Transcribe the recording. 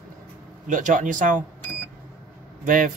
Lựa chọn như sau. Về.